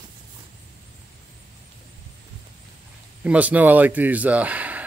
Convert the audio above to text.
You must know I like these